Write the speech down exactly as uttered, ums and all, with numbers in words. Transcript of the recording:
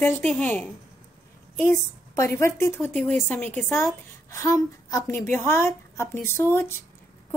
बदलते हैं। इस परिवर्तित होते हुए समय के साथ हम अपने व्यवहार, अपनी सोच।